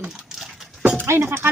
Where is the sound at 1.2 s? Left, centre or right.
Right.